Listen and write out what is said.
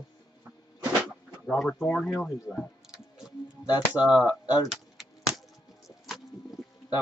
Robert Thornhill, who's that? That's that.